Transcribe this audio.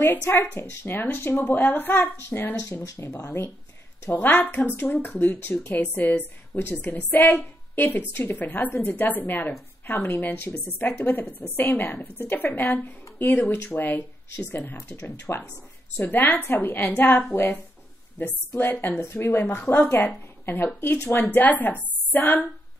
Tarte, shnei anashim u'bo'el echad, shnei anashim u'shnei bo'alim. Torat comes to include two cases, which is going to say, if it's two different husbands, it doesn't matter how many men she was suspected with. If it's the same man, if it's a different man, either which way, she's going to have to drink twice. So that's how we end up with the split and the three-way machloket, and how each one does have some